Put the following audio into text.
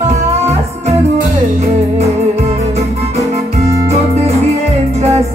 Más me duele. No te sientas.